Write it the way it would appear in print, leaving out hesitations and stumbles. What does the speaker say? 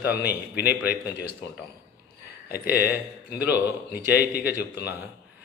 వినే ప్రయత్నం చేస్తూ ఉంటాం. అయితే ఇందులో నిజాయితీగా చెప్తున్నా,